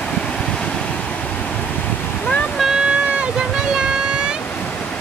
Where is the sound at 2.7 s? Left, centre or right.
Right.